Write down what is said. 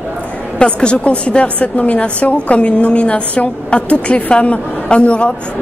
Parce que je considère cette nomination comme une nomination à toutes les femmes en Europe.